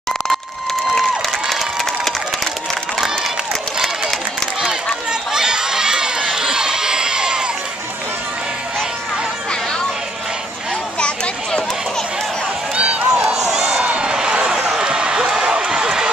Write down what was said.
Never do a picture.